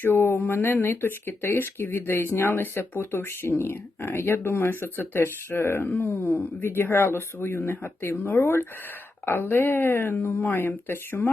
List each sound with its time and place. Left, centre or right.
0.0 s speech: left
9.2 s speech: left